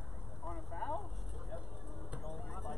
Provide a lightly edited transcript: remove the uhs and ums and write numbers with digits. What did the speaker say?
On a foul? Yep. You only get 5.